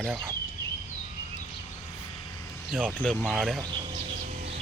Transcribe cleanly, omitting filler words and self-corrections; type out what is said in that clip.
แล้วครับ ยอดเริ่มมาแล้ว